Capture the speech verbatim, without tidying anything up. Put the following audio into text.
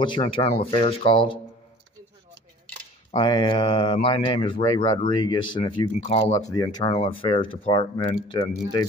What's your internal affairs called? Internal Affairs. I, uh, my name is Ray Rodriguez, and if you can call up to the Internal Affairs Department, and they.